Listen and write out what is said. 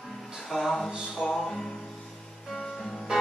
같아서.